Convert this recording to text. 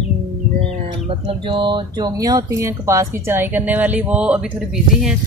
मतलब जो चोगियाँ होती हैं कपास की चनाई करने वाली, वो अभी थोड़ी बिज़ी हैं।